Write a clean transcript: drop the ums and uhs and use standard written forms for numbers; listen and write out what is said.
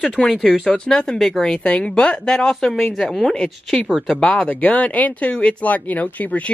It's a 22, so it's nothing big or anything, but that also means that one, it's cheaper to buy the gun, and two, it's like, you know, cheaper to shoot.